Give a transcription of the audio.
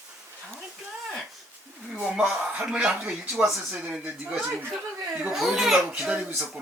이거 엄마 할머니 할아버지가 일찍 왔었어야 되는데 네가 지금 그러게. 이거 보여주려고 기다리고 있었구나.